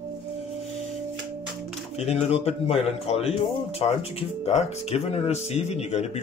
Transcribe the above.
Feeling a little bit melancholy, oh, time to give back. It's giving and receiving. You're going to be